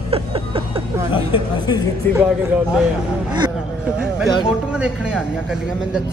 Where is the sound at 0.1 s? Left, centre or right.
Right.